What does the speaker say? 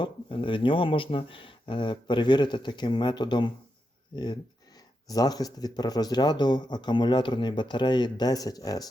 Від нього можна перевірити таким методом захист від перерозряду акумуляторної батареї 10S.